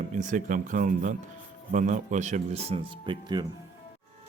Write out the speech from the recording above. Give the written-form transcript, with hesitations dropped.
Instagram kanalından bana ulaşabilirsiniz. Bekliyorum.